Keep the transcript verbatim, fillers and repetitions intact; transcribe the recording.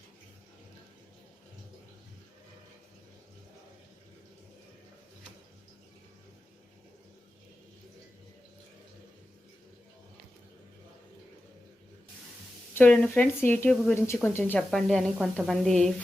చూడండి friends, YouTube గురించి కొంచెం చెప్పండి అని కొంతమంది.